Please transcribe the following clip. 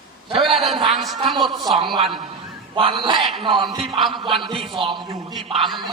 ใช้เวลาเดินทางทั้งหมด 2 วัน วันแรกนอนที่ปั๊ม วันที่สองอยู่ที่ปั๊ม